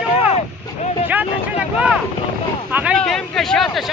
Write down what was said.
شاته شه لږ، هغه ګیم کې شاته شه.